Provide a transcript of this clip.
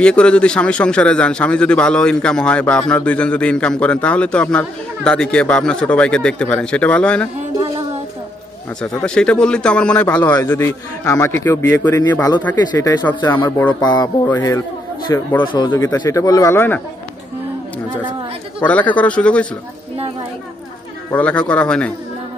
বিয়ে করে যদি স্বামীর সংসারে যান, স্বামী যদি ভালো ইনকাম হয় বা আপনার দুইজন যদি ইনকাম করেন, তাহলে তো আপনার দাদিকে বা আপনার ছোট ভাইকে দেখতে পারেন, সেটা ভালো হয় না? হ্যাঁ, ভালো হয় তো। আচ্ছা আচ্ছা, তা সেটা বললেই তো আমার মনে হয় ভালো হয়। যদি আমাকে কেউ বিয়ে করে নিয়ে ভালো থাকে, সেটাই সবচেয়ে আমার বড় পাওয়া, বড় হেল্প, বড় সহযোগিতা, সেটা বললে ভালো হয় না? আচ্ছা আচ্ছা, পড়ালেখা করার সুযোগ হয়েছিল? না ভাই। পড়ালেখা করা হয় নাই? না।